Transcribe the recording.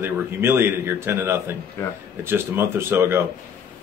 They were humiliated here 10-0. Yeah. Just a month or so ago.